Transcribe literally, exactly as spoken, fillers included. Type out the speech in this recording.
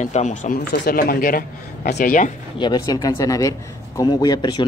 Vamos a hacer la manguera hacia allá y a ver si alcanzan a ver cómo voy a presionar.